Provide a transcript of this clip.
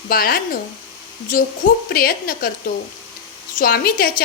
बाळांनो, जो खूप प्रयत्न करतो स्वामी त्याच्या.